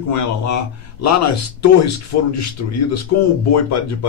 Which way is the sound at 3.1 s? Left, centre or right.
Left.